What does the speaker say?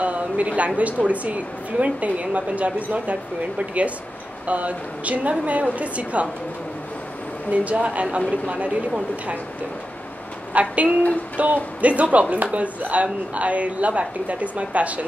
मेरी language थोड़ी सी fluent नहीं है, my Punjabi is not that fluent, but yes, जितना भी मैं उत्थे सीखा, Ninja and Amrit Maan, I really want to thank them. Acting तो there is no problem because I love acting, that is my passion.